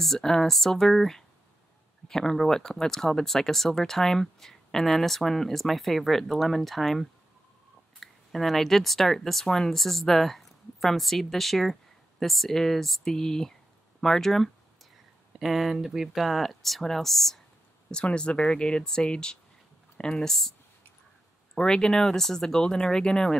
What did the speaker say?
Silver, I can't remember what it's called, but it's like a silver thyme. And then this one is my favorite, the lemon thyme. And then I did start this one. This is the from seed this year. This is the marjoram. And we've got, what else? This one is the variegated sage. And this oregano, this is the golden oregano.